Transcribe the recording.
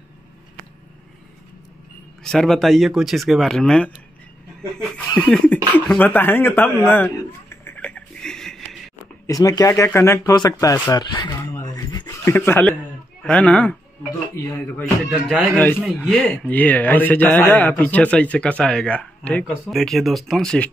Sir बताइए कुछ इसके बारे में। बताएंगे तब ना। इसमें क्या क्या कनेक्ट हो सकता है सर? साले है ना, तो ये देखो, इसे डर जाएगा इसमें, ये ऐसे जाएगा, पीछे से ऐसे कसाएगा। ठीक, देखिए दोस्तों।